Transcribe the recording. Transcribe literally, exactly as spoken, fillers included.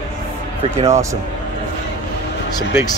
Freaking awesome. Some big